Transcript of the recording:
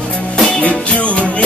You're doing me.